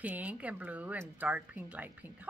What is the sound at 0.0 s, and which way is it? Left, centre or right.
A woman's voice, right.